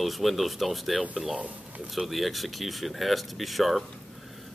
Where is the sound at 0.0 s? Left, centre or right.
Centre.